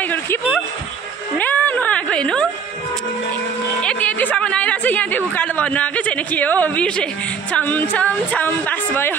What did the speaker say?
के पो न्यानो आएको हेर्नु, यति यतिसम्म आइरहेको छ, यहाँदेखि उकालो भन्नु आएकै छैन, के हो बिर्से। छम छम छम पास भयो।